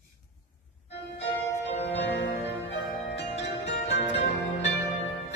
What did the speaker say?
(no speech)